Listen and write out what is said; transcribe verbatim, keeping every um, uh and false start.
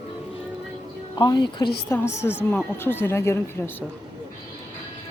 Ay, kristal sızma otuz lira yarım kilosu.